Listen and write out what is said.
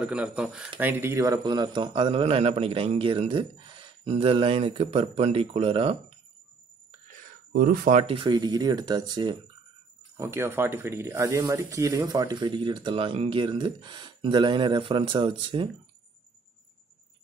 இருக்குன்னு அர்த்தம், 90 டிகிரி வரப்போகுதுன்னு அர்த்தம். அதனால நான் என்ன பண்ணிக்கிறேன், இங்கேருந்து இந்த லைனுக்கு பர்பண்டிகுலராக ஒரு 45 டிகிரி எடுத்தாச்சு. ஓகேவா? 45 டிகிரி. அதே மாதிரி கீழேயும் 45 டிகிரி எடுத்துடலாம். இங்கேருந்து இந்த லைனை ரெஃபரன்ஸாக வச்சு.